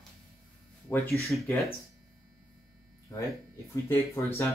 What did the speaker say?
What you should get, right? If we take, for example,